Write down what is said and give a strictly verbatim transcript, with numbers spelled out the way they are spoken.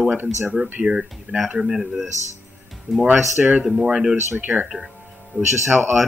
Weapons ever appeared, even after a minute of this. The more I stared, the more I noticed my character. It was just how